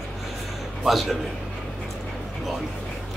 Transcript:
Pass బాగుంది.